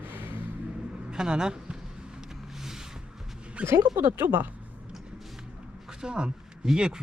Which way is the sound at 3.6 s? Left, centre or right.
Right.